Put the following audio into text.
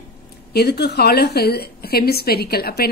எதுக்கு? Hollow hemispherical. அப்ப.